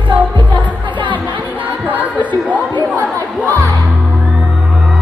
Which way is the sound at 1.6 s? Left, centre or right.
Right.